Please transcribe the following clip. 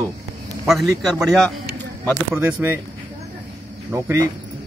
पढ़ लिख कर बढ़िया मध्य प्रदेश में नौकरी।